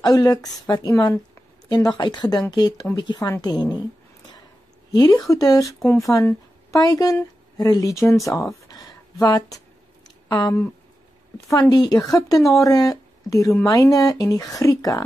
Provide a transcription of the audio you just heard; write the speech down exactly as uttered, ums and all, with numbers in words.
Ouliks wat iemand eendag uitgedink het om bietjie van te hê nie. Hierdie goeters kom van pagan religions af wat um van die Egiptenare, die Romeine en die Grieke.